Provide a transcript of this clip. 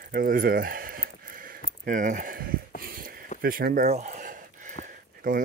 It was a, you know, fish in a barrel going.